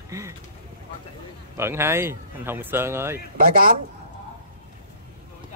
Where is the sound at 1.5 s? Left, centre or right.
Centre.